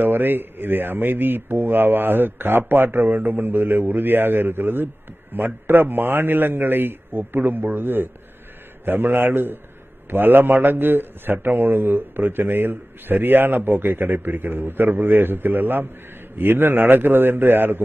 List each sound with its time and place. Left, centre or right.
0.0 s a man's voice: right